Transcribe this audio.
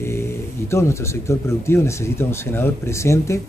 Y todo nuestro sector productivo necesita un senador presente.